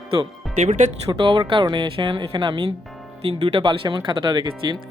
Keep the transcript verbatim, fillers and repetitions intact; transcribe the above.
তো টেবিলটা ছোটো হওয়ার কারণে এখানে এখানে আমি তিন দুইটা বালিশ এবং খাতাটা রেখেছি।